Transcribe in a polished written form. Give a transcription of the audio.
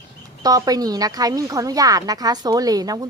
ต่อไปนี้นะคะ มิ่นขออนุญาตนะคะ โสเหล่นำคุณ